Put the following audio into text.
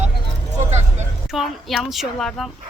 Şu an yanlış yollardan.